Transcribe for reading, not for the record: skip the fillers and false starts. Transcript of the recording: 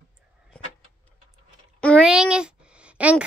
Ring and